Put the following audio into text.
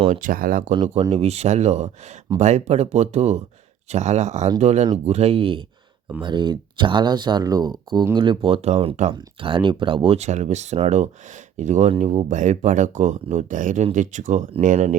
చాలా కొన్ని కొన్ని విషయాల్లో భయపడిపోతూ చాలా ఆందోళన గురయ్యి మరి చాలాసార్లు కుంగిలిపోతూ ఉంటాం. కానీ ప్రభు సెలవిస్తున్నాడు, ఇదిగో నువ్వు భయపడకు, నువ్వు ధైర్యం తెచ్చుకో, నేను.